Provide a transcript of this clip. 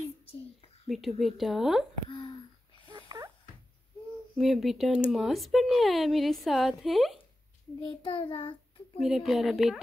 मिठू बेटा, मेरा बेटा नमाज पढ़ने आया मेरे साथ है। बेटा मेरा प्यारा बेटा।